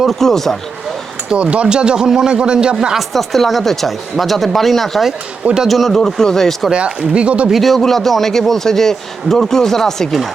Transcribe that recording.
ডোর closure, তো দরজা যখন মনে করেন যে আপনি আস্তে আস্তে লাগাতে চাই বা যাতে বাড়ি না খায়, ওইটার জন্য ডোর ক্লোজার ইউজ করে। বিগত ভিডিওগুলোতে অনেকে বলছে যে ডোর ক্লোজার আছে কিনা।